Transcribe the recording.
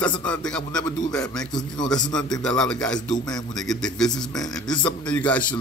That's another thing. I will never do that, man, because, you know, that's another thing that a lot of guys do, man, when they get their visits, man. And this is something that you guys should